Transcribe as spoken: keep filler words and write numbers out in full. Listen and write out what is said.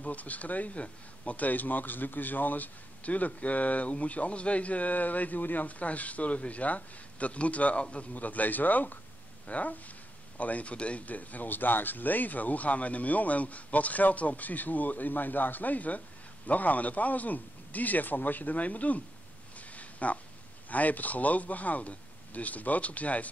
Geschreven. Matthäus, Marcus, Lucas, Johannes. Tuurlijk, uh, hoe moet je anders weten, weten hoe die aan het kruis gestorven is, ja? Dat, moeten we, dat, moet, dat lezen we ook. Ja? Alleen voor, de, de, voor ons dagelijks leven, hoe gaan wij ermee om? En wat geldt dan precies hoe in mijn dagelijks leven? Dan gaan we naar Paulus doen. Die zegt van wat je ermee moet doen. Nou, hij heeft het geloof behouden. Dus de boodschap die hij heeft